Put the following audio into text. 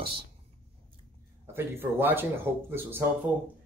I thank you for watching. I hope this was helpful.